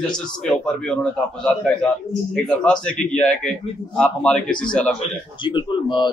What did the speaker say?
Justice के ऊपर भी उन्होंने तहफ़्फ़ुज़ात का इज़हार एक दरख्वास्त लेके किया है कि आप हमारे केसेस से अलग हो जाएं। जी बिल्कुल।